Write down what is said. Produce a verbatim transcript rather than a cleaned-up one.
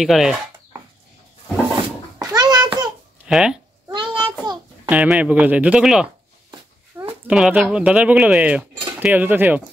কি করে? হ্যাঁ হ্যাঁ, মেয়ে বগলে যায়। জুতো খুলো, তোমার দাদার দাদার বগলে যায়। ঠিক আছে, জুতো থেও।